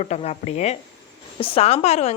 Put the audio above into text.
விட்டோங்க. அப்படியே சாம்பார்.